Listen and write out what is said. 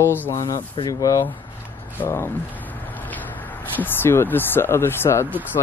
Holes line up pretty well. Let's see what this other side looks like.